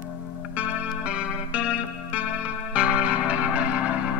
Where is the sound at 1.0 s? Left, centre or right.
Right.